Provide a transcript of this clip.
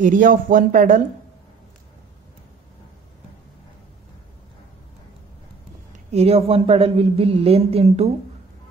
Area of one paddle will be length into